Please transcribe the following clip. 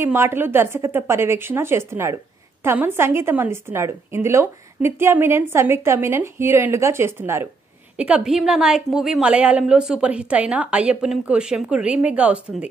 మాటలు, దర్శకత్వ పర్యవేక్షణ చేస్తున్నాడు. తమన్ సంగీతం అందిస్తున్నాడు. ఇందులో నిత్యా మీనన్, సంయుక్త మీనన్ హీరోయిన్లుగా చేస్తున్నారు. ఇక భీమ్లా నాయక్ మూవీ మలయాళంలో సూపర్ హిట్ అయిన అయ్యప్పనుం కోషియంకు రీమేక్ గా వస్తుంది.